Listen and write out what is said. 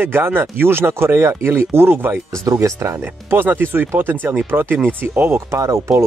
Gana, Južna Koreja ili Urugvaj s druge strane. Poznati su i potencijalni protivnici ovog para u